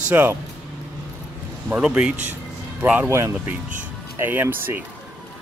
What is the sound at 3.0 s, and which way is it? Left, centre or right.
Speech, right.